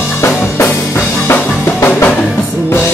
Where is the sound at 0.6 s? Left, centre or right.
Left.